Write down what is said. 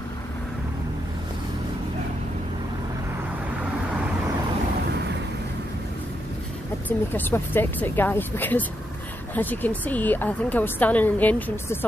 I had to make a swift exit, guys, because as you can see, I think I was standing in the entrance to